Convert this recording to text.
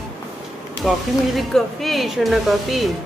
Coffee, music, coffee, সোনা coffee.